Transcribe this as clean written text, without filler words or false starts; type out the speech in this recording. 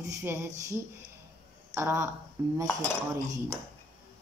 فيها هادشي راه ماشي original.